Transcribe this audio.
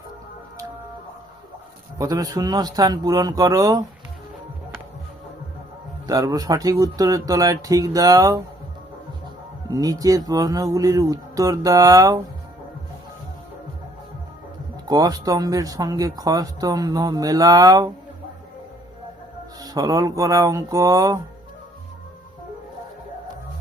প্রথমে শূন্যস্থান পূরণ করো, তারপর সঠিক উত্তরের তলায় ঠিক দাও, নিচের প্রশ্নগুলির উত্তর দাও, ক স্তম্ভের সঙ্গে খ স্তম্ভ মেলাও, সরল করা অঙ্ক।